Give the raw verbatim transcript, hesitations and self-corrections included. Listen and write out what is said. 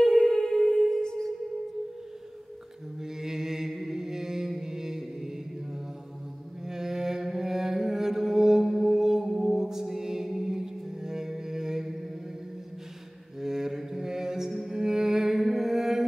Quia eduxit te per desertum.